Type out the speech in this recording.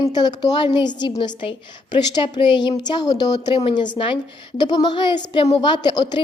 Інтелектуальних здібностей, прищеплює їм тягу до отримання знань, допомагає спрямувати отримані.